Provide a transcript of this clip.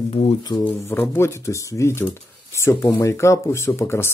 Будет в работе, то есть, видите, вот все по мейкапу, все по красоте.